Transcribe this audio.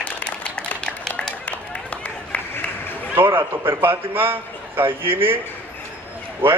Τώρα το περπάτημα θα γίνει. Ο